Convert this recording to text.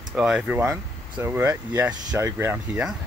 Hi everyone, so we're at Yass Showground here.